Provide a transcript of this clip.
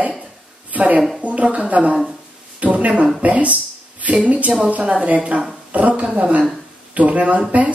Farem un roc endavant, tornem al pes, fem mitja volta a la dreta, roc endavant, tornem al pes.